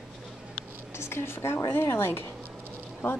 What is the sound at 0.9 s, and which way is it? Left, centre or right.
A woman's voice, left.